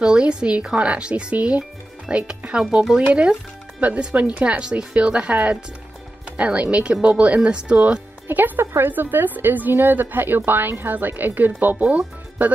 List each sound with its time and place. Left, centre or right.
0.0 s speech: centre
3.8 s speech: right
8.3 s speech: right